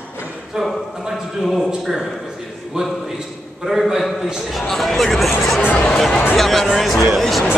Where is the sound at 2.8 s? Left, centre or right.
Centre.